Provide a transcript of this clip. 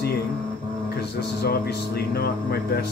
Seeing, because this is obviously not my best.